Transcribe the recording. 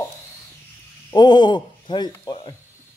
오, 다행히.